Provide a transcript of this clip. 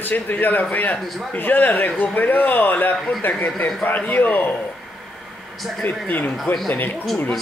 Centro y ya la fue y ya la recuperó, la puta que te parió. Que tiene un cuesta en el culo.